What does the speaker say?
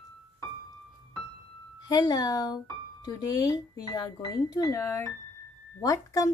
Hello, today we are going to learn what comes.